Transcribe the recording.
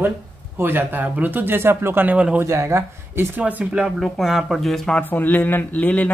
हो जाता है। ब्लूटूथ जैसे आप लोग का अनेबल हो जाएगा, इसके बाद सिंपली आप लोग को यहाँ पर जो स्मार्टफोन ले लेना।